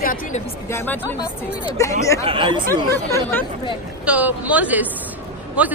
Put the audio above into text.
They are chewing the biscuit. They are imagining this thing. So Moses.